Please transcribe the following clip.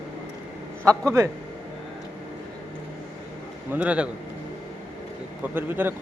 সব খোপে। বন্ধুরা দেখুন, এই খোপের ভিতরে।